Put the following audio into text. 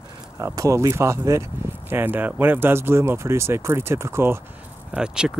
Pull a leaf off of it, and when it does bloom, it'll produce a pretty typical chicory.